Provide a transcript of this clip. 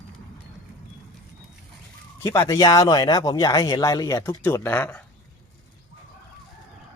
คลิปอาจจะยาวหน่อยนะ ผมอยากให้เห็นรายละเอียดทุกจุดนะฮะ